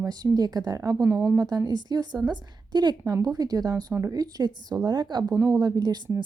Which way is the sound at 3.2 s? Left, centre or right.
Right.